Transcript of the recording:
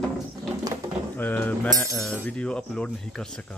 मैं video upload नहीं कर सका।